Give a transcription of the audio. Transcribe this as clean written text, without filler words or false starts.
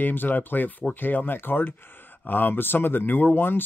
Games that I play at 4K on that card. But some of the newer ones,